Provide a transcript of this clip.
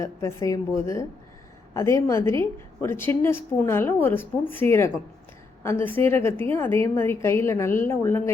பிசையும் போது. அதே மாதிரி ஒரு சின்ன ஸ்பூனால் ஒரு ஸ்பூன் சீரகம், அந்த சீரகத்தையும் அதே மாதிரி கையில் நல்லா உள்ளங்கை.